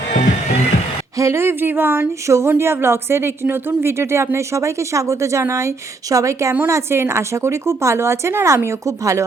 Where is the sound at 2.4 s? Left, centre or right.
Right.